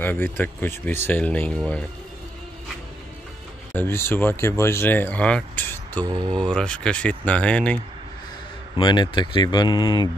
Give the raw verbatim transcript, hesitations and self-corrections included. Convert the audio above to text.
अभी तक कुछ भी सेल नहीं हुआ है। अभी सुबह के बज रहे आठ, तो रशकश इतना है नहीं। मैंने तकरीबन।